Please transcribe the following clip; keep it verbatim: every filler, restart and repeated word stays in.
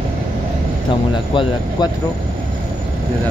Estamos en la cuadra cuatro de la